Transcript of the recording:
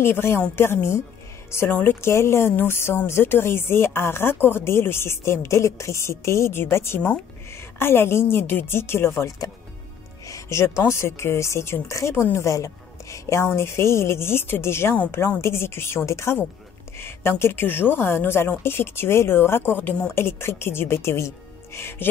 Livré un permis selon lequel nous sommes autorisés à raccorder le système d'électricité du bâtiment à la ligne de 10 kV. Je pense que c'est une très bonne nouvelle. Et en effet, il existe déjà un plan d'exécution des travaux. Dans quelques jours, nous allons effectuer le raccordement électrique du BTI.